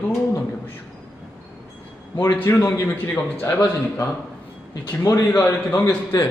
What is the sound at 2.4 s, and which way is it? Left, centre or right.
A man's voice, left.